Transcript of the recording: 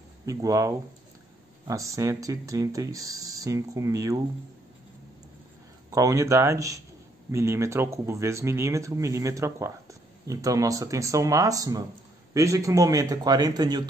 Igual a 135 mil. Qual unidade? Milímetro ao cubo vezes milímetro, milímetro a quarta. Então, nossa tensão máxima, veja que o momento é 40 Nm.